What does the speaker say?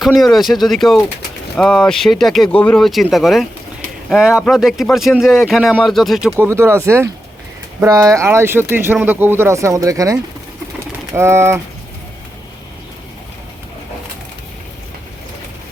শিক্ষণীয় রয়েছে যদি কেউ সেইটাকে গভীরভাবে চিন্তা করে। আপনারা দেখতে পাচ্ছেন যে এখানে আমার যথেষ্ট কবুতর আছে, প্রায় 250-300-র মতো কবুতর আছে আমাদের এখানে।